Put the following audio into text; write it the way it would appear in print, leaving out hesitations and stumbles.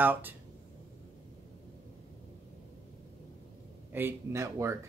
A network.